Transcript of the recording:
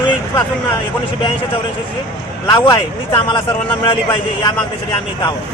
पूर्वीपासून 1982-84 लागू आहे, तीच आम्हाला सर्वांना मिळाली पाहिजे, या मागणीसाठी आम्ही इथं आहोत.